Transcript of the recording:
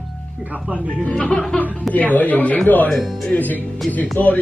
夾翻你。見我盈盈都係，要食多啲。